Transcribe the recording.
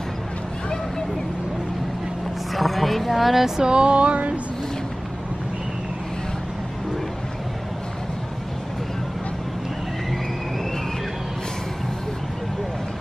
So many dinosaurs.